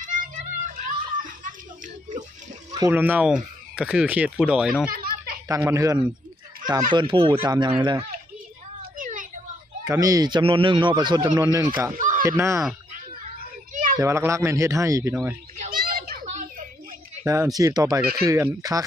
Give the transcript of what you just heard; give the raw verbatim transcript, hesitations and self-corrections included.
ภูมิลำเนาก็คือเขตภูดอยเนาะ ตั้งบ้านเฮือน ตามเปิ้นผู้ตามอย่างนี้แหละ ก็มีจำนวนหนึงเนาะประชาชนจำนวนหนึงก็เฮ็ดนา แต่ว่าหลักๆแม่นเฮ็ดไร่พี่น้องเอ้ย และอาชีพต่อไปก็คืออันค้า